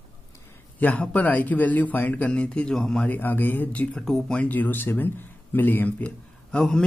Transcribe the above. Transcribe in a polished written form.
यहाँ पर आई की वैल्यू फाइंड करनी थी जो हमारी आ गई है 2.07 मिली एम्पियर। अब हमें